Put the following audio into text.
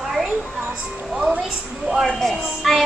Inspiring us to always do our best. I